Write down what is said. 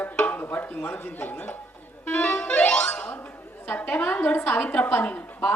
ಒಂದು ಹೊಟ್ಟಿ ಮಣ್ಣು ತಿಂತೀರಿ. ಸತ್ಯವಾನ್ ದೊಡ್ಡ ಸಾವಿತ್ರಪ್ಪ ನೀನು.